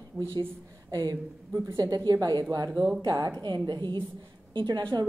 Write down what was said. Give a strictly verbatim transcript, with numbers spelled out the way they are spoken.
Which is uh, represented here by Eduardo Kac, and his international.